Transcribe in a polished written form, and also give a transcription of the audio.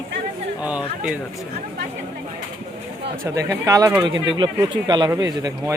পেয়ে যাচ্ছেন। আচ্ছা দেখেন কালার হবে কিন্তু, এগুলো প্রচুর কালার হবে। এই যে দেখেন।